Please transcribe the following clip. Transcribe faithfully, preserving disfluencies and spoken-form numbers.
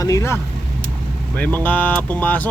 Manila. May mga pumasok.